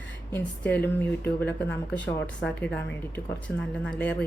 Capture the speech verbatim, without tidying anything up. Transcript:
ഇൻസ്റ്റയിലും യൂട്യൂബിലൊക്കെ നമുക്ക് ഷോർട്സാക്കി ഇടാൻ വേണ്ടിയിട്ട് കുറച്ച് നല്ല നല്ല.